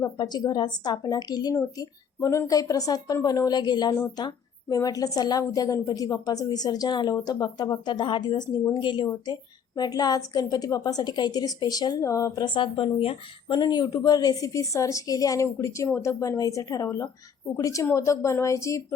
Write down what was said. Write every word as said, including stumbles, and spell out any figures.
बाप्पाची घरात स्थापना केली नव्हती, म्हणून काही प्रसाद पण बनवला गेला नव्हता. मी म्हटलं चला, उद्या गणपती बाप्पाचं विसर्जन आलं होतं. बघता बघता दहा दिवस निघून गेले होते. म्हटलं आज गणपती बाप्पासाठी काहीतरी स्पेशल प्रसाद बनवूया, म्हणून यूट्यूबवर रेसिपी सर्च केली आणि उकडीचे मोदक बनवायचं ठरवलं. उकडीचे मोदक बनवायची.